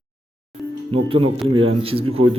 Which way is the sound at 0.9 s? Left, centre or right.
Right.